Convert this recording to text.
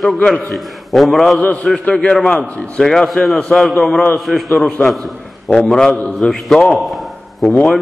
Гърци, омраза срещу германци. Сега се насажда омраза срещу руснаци. Омраза. Защо? Кому е